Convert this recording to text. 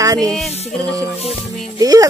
Ani. Sige na siya comment. Di.